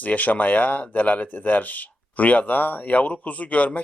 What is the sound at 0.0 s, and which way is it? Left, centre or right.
Speech, left.